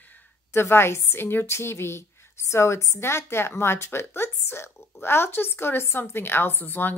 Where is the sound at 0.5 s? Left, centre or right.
Left.